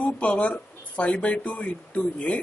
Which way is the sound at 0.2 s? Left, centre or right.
Left.